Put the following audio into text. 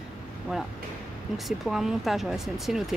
Voilà. Donc c'est pour un montage, ouais, c'est noté.